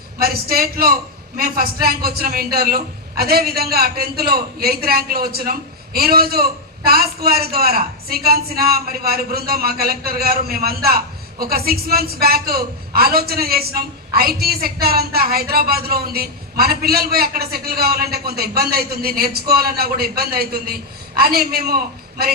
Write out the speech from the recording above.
మరి స్టేట్లో మేము ఫస్ట్ ర్యాంక్ వచ్చినాం ఇంటర్లో, అదే విధంగా 10thలో 8th ర్యాంక్లో వచ్చినాం. ఈరోజు టాస్క్ వారి ద్వారా శ్రీకాంత్ సిన్హా మరి వారి బృందం, మా కలెక్టర్ గారు, మేమంతా ఒక 6 months back ఆలోచన చేసినాం. IT sector అంతా హైదరాబాద్ లో ఉంది, మన పిల్లలు పోయి అక్కడ సెటిల్ కావాలంటే కొంత ఇబ్బంది అవుతుంది, నేర్చుకోవాలన్నా కూడా ఇబ్బంది అవుతుంది అని మేము మరి.